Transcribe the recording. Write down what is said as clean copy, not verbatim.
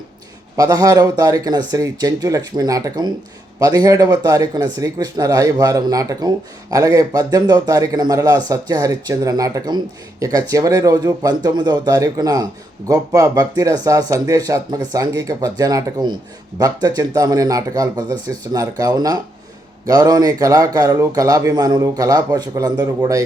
16వ తారీఖున శ్రీ చెంచులక్ష్మి నాటకం, 17వ తారీఖున శ్రీకృష్ణ రాయభారం నాటకం, అలాగే 18వ తారీఖున మరలా సత్యహరిశ్చంద్ర నాటకం. ఇక చివరి రోజు 19వ తారీఖున గొప్ప భక్తిరస సందేశాత్మక సాంఘిక పద్య నాటకం భక్త చింతామణి నాటకాలు ప్రదర్శిస్తున్నారు. కావున గౌరవనీయ కళాకారులు, కళాభిమానులు, కళాపోషకులందరూ కూడా.